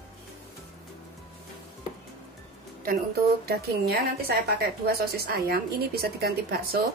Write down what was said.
Dan untuk dagingnya nanti saya pakai 2 sosis ayam. Ini bisa diganti bakso.